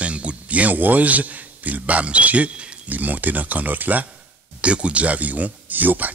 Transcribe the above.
5 goud byen wòz, epi l ba misye, li monte nan kannòt la, de kout zaviwon, yo pati.